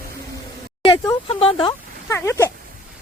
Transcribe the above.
또 한 번 더. 이렇게.